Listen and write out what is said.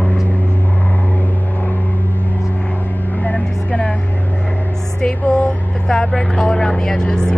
And then I'm just gonna staple the fabric all around the edges.